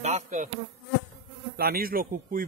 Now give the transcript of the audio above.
Dacă la mijlocul cuibului